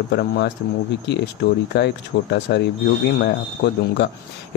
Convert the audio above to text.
ब्रह्मास्त्र movie की story का एक छोटा सा रिव्यू भी मैं आपको दूंगा।